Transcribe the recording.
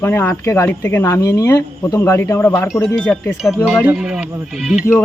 ওখানে আটকে গাড়ির থেকে নামিয়ে নিয়ে প্রথম গাড়িটা আমরা বার করে দিয়েছি, একটা স্করপিও গাড়ি। দ্বিতীয়।